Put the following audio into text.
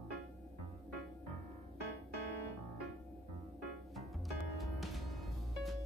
(no speech)